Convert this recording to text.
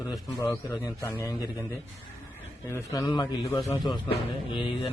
దురదృష్టం బాబుకి ఈరోజు ఇంత అన్యాయం జరిగింది. ఈ విషయంలో మాకు ఇల్లు కోసమే చూస్తున్నామండి. ఏదైనా.